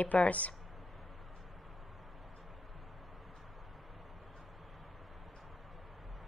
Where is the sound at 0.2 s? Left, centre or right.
Left.